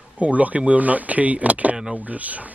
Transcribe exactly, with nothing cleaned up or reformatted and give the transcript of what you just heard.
All locking wheel nut, key and can holders.